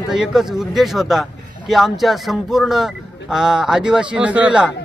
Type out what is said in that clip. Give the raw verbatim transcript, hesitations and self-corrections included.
एकच उद्देश होता की आमच्या संपूर्ण आदिवासी नगरीला.